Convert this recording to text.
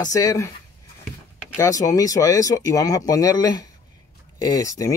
Hacer caso omiso a eso y vamos a ponerle este.